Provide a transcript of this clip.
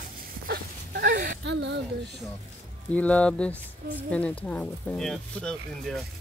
I love this. You love this? Spending time with family. Yeah, put that in there.